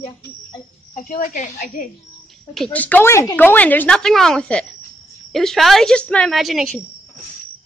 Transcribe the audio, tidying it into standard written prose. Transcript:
Yeah, I feel like I did. Okay, just go in. Go in. There's nothing wrong with it. It was probably just my imagination.